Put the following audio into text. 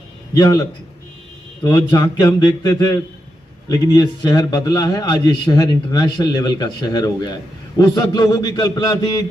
ये हालत थी। तो झांक के हम देखते थे, लेकिन ये शहर बदला है। आज ये शहर इंटरनेशनल लेवल का शहर हो गया है। उस वक्त लोगों की कल्पना थी।